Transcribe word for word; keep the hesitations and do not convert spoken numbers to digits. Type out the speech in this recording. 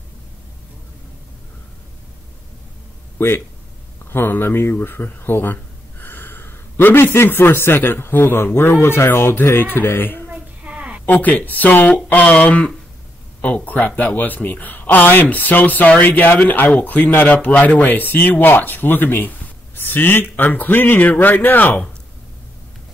Wait, hold on, let me refer, hold on. Let me think for a second. Hold on, where was I all day today? You're my cat. Okay, so, um... oh crap, that was me. I am so sorry, Gavin. I will clean that up right away. See, watch, look at me. See, I'm cleaning it right now.